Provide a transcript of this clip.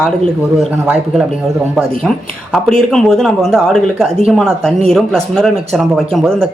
ஆடுகளுக்கு வருவதற்கான வாய்ப்புகள் அப்படிங்கிறது ரொம்ப அதிகம். அப்படி இருக்கும்போது நம்ம வந்து ஆடுகளுக்கு அதிகமான தண்ணீரும் plus mineral mixer நம்ம வைக்கும்போது அந்த